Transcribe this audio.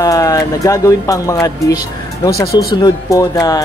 Nagagawin pang mga dish, no, sa susunod po na.